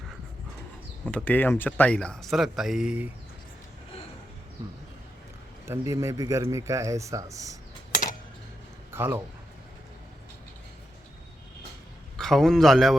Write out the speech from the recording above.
आता ते आमच्या ताईला. सरक ताई. ठंडी में भी गर्मी का एहसास. खा लो. खाऊन झाल्यावर.